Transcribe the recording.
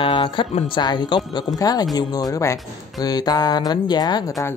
Khách mình xài thì có cũng khá là nhiều người các bạn. Người ta đánh giá, người ta.